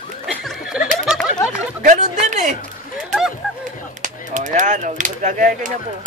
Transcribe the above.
Ganun din eh. Oh, yan. Oh, gagaya ka niya po.